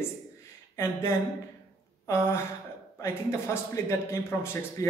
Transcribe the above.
And then I think the first play that came from Shakespeare.